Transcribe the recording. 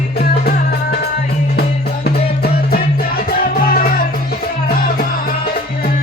कमाई.